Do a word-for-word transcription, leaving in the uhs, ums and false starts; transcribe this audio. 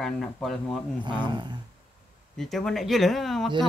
Apa semua. Hmm, ha. Kita pun nak je lah makan.